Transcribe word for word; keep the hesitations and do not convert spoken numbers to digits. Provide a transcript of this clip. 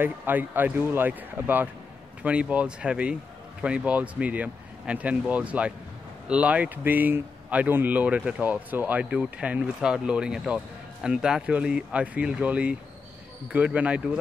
I, I, I do like about twenty balls heavy, twenty balls medium, and ten balls light. Light being I don't load it at all, so I do ten without loading at all, and that really, I feel really good when I do that.